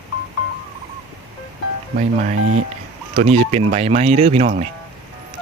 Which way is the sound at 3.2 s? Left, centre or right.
Right.